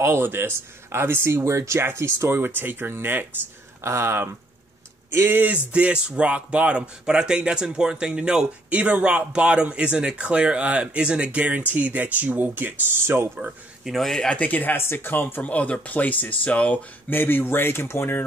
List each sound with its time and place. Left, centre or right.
0.0 s speech: right
5.7 s speech: centre; by 13.3 s right
13.8 s speech: centre
14.3 s speech: left
15.4 s speech: left